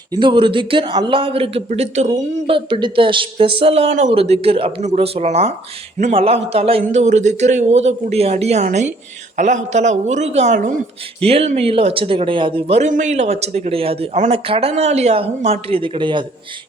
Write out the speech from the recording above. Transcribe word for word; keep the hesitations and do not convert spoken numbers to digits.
இந்த ஒரு திக்கர் அல்லாஹ்விற்கு பிடித்த ரொம்ப பிடித்த ஸ்பெஷலான ஒரு திக்கர் அப்படின்னு கூட சொல்லலாம். இன்னும் அல்லாஹு தாலா இந்த ஒரு திக்கரை ஓதக்கூடிய அடியானை அல்லாஹு தாலா ஒரு காலும் ஏழ்மையில் வச்சது கிடையாது, வறுமையில் வச்சது கிடையாது, அவனை கடனாளியாகவும் மாற்றியது கிடையாது.